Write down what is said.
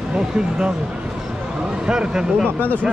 900 abi. Tertemiz abi. Oğlum bak ben de şunu